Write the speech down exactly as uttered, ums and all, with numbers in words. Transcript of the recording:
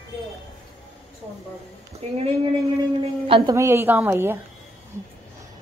अंत में यही काम आई है।